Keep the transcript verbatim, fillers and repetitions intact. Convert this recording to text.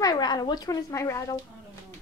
My rattle. Which one is my rattle? I don't know.